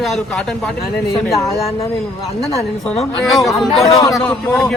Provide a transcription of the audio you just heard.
కాదు, cotton bottle. నేను ఏం తాగా అన్నా, నేను అన్నా, నేను సోనం. అన్నావు, అన్నావు, అమ్మో.